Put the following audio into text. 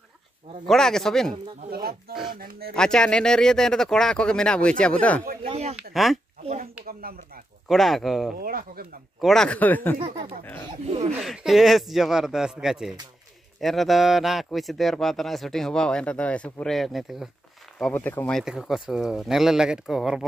Koda ge sobin? Acha, nen area do enredo koda ko ge mena bue chi abu do? Ha? Koda ko. Koda ko. Yes, jabardast kachi. Enredo na kuch der baad na shooting hobaoa, enredo esu pure nete ko babu teko mai teko ko nele lagid ko horbo.